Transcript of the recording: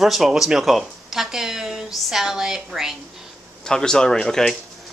First of all, what's the meal called? Taco salad ring. Taco salad ring, okay.